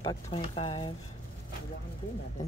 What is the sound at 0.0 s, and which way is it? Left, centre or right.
Speech, centre.